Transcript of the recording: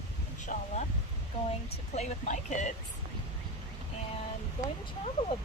Inshallah. Going to play with my kids and going to travel a